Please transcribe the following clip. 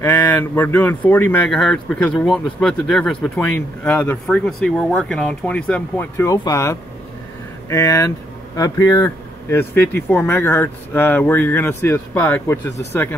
And we're doing 40 megahertz because we're wanting to split the difference between the frequency we're working on, 27.205, and up here is 54 megahertz where you're going to see a spike, which is the second